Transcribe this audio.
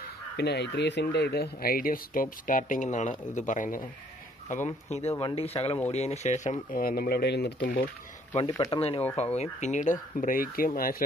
പിന്നെ i3Sന്റെ ഇത് ideal stop starting എന്നാണ് ഇത് പറയുന്നത്. അപ്പം ഇത് വണ്ടി ശകലം ഓടിയതിന് ശേഷം നമ്മളെവിടെയെങ്കിലും നിർത്തുമ്പോൾ വണ്ടി പെട്ടെന്ന് തന്നെ ഓഫ് ആവുകയും പിന്നീട് ബ്രേക്കും ആക്സിലേറ്റർ.